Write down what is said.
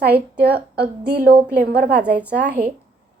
साहित्य अगदी लो फ्लेमवर भाजायचं आहे.